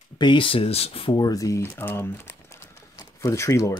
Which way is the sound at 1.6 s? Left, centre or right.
Left.